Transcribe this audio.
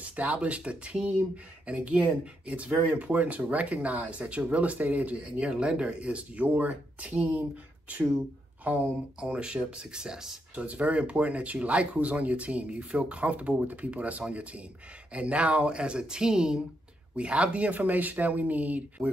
Establish the team. And again, it's very important to recognize that your real estate agent and your lender is your team to home ownership success. So it's very important that you like who's on your team. You feel comfortable with the people that's on your team. And now as a team, we have the information that we need. We're